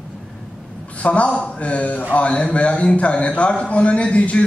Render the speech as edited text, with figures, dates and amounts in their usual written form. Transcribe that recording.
Sanal alem veya internet, artık ona ne diyeceğiz?